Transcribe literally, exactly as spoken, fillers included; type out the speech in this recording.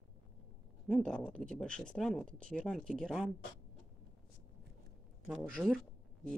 Ну да, вот где большие страны, вот и Тегеран, Тегеран, Алжир.